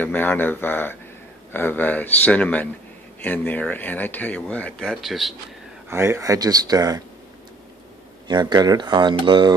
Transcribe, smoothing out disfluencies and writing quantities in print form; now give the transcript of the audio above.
Amount of cinnamon in there, and I tell you what, that just, I just, you know, I've got it on low.